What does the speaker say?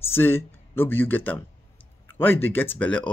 Say no be you get am. Why you dey get belle?